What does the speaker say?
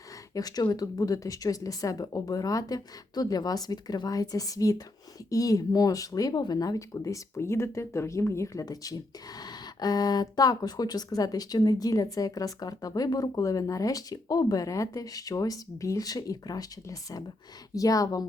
Якщо ви тут будете щось для себе обирати, то для вас відкривається світ. І, можливо, ви навіть кудись поїдете, дорогі мої глядачі. Також хочу сказати, що неділя — це якраз карта вибору, коли ви нарешті оберете щось більше і краще для себе. Я вам